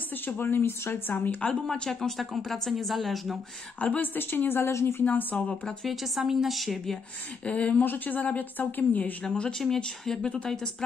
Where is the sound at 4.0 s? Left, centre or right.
Left.